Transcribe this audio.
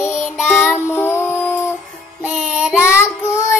Indahmu merah.